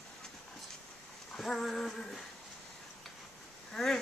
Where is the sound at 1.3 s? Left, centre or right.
Centre.